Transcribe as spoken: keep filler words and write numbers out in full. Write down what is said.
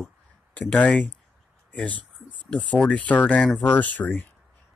Today is the forty-third anniversary.